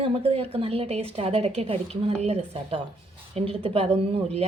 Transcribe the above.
നമുക്ക് ചേർക്കാൻ നല്ല ടേസ്റ്റാണ്. അത് ഇടയ്ക്ക് കടിക്കുമ്പോൾ നല്ല രസമാണ് കേട്ടോ. എന്റെ അടുത്ത് ഇപ്പോൾ അതൊന്നുമില്ല.